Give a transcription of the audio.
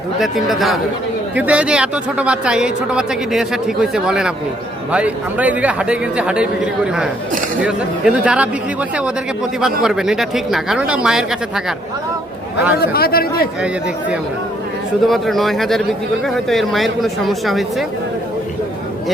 দুটা তিনটা দেওয়া যাবে। কিন্তু এই যে এত ছোট বাচ্চা, এই ছোট বাচ্চা কি নিয়ে আসা ঠিক হয়েছে বলেন আপনি? ভাই, আমরা এইদিকে হাটে কিনছি, হাটেই বিক্রি করি ভাই, ঠিক আছে। কিন্তু যারা বিক্রি করছে ওদেরকে প্রতিবাদ করবেন, এটা ঠিক না, কারণ এটা মায়ের কাছে থাকার। আচ্ছা, এই যে দেখছি আমরা শুধুমাত্র 9,000 বিক্রি করবে, হয়তো এর মায়ের কোনো সমস্যা হয়েছে।